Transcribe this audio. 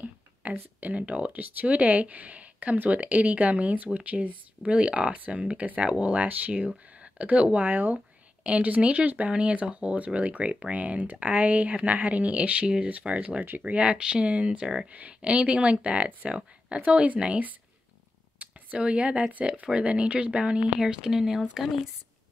As an adult, just 2 a day. Comes with 80 gummies, which is really awesome because that will last you a good while. And just Nature's Bounty as a whole is a really great brand. I have not had any issues as far as allergic reactions or anything like that, so that's always nice. So yeah, that's it for the Nature's Bounty Hair, Skin, and Nails gummies.